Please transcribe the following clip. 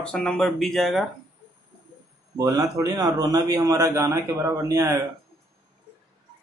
Option number B जाएगा। बोलना थोड़ी ना, रोना भी हमारा गाना के बराबर नहीं आएगा।